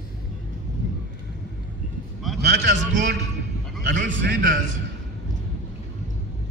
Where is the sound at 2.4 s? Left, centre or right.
Right.